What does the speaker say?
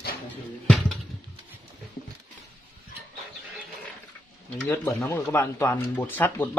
Nhớt bẩn lắm rồi các bạn, toàn bột sắt bột.